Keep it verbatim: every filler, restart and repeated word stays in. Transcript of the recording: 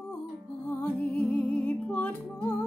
Oh, bonny Port.